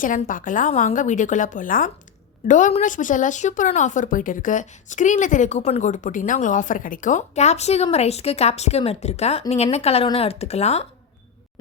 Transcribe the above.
என்னென்னு பார்க்கலாம். வாங்க வீடியோக்குள்ளே போகலாம். டோமினோஸ் பிஸாவில் சூப்பரான ஆஃபர் போயிட்டு இருக்குது. ஸ்க்ரீனில் தெரிய கூப்பன் கோடு போட்டிங்கன்னா உங்களுக்கு ஆஃபர் கிடைக்கும். கேப்சிகம் ரைஸ்க்கு கேப்சிகம் எடுத்திருக்கேன். நீங்கள் என்ன கலர் வேணால் எடுத்துக்கலாம்.